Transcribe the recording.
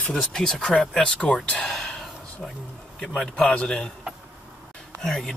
For this piece of crap Escort, so I can get my deposit in. All right, you